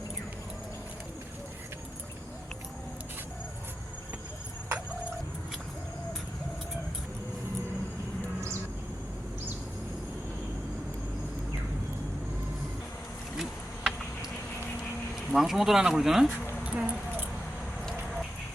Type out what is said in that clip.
মাংস মতো রান্না করেছো না? হুম।